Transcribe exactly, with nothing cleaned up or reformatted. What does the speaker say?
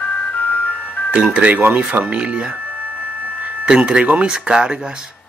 Te entrego a mi familia, te entrego mis cargas.